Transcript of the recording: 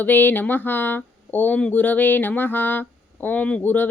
नमः. ओम गुरवे नमः. ओम गुरवे.